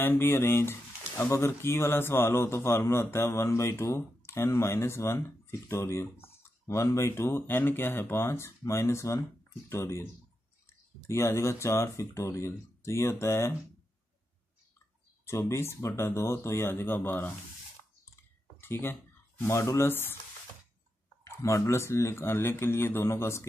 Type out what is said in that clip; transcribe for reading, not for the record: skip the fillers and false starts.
Can be arrange. अब अगर की वाला सवाल हो तो फार्मूला होता है 1/2 n - 1 factorial. 1/2 n क्या है 5 -1 फैक्टोरियल, तो ये आ जाएगा 4 फैक्टोरियल, तो ये होता है 24/2, तो ये आ जाएगा 12। ठीक है, मॉडुलस के लिए दोनों का।